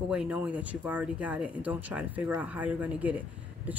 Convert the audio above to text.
Away knowing that you've already got it, and don't try to figure out how you're going to get it. The